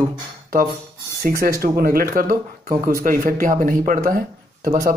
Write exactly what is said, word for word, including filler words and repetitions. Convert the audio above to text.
तो आप six S to को नेग्लेक्ट कर दो क्योंकि उसका इफेक्ट यहाँ पे नहीं पड़ता है। तो बस आप।